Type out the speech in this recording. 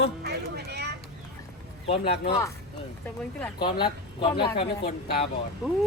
ความรักเนาะ จะเบิ่งที่ไหน ความรักความรักทำให้คนตาบอด